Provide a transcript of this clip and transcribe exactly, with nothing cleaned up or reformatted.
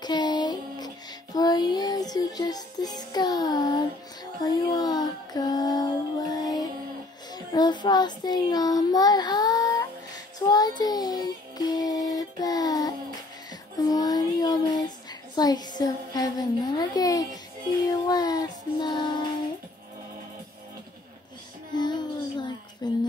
Cake for you to just discard while you walk away. The frosting on my heart, so I take it back. The one you missed slice of heaven that I gave to you last night. It was like vanilla.